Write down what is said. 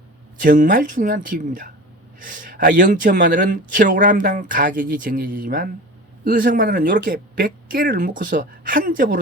정말 중요한 팁입니다. 영천 마늘은 킬로그램당 가격이 정해지지만 의성 마늘은 이렇게 100개를 묶어서 한 접으로.